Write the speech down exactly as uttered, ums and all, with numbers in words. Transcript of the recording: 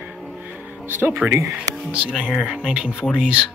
Still pretty. Let's see down here, nineteen forties.